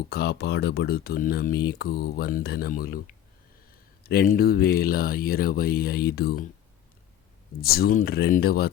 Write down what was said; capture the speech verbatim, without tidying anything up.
కాపాడబడుతున్న మీకు వందనములు. రెండు వేల ఇరవై ఐదు జూన్ రెండవ.